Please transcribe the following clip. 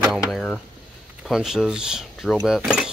Down there, punches, drill bits.